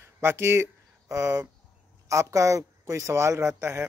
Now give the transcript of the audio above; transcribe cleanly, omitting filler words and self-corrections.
बाकी आपका कोई सवाल रहता है।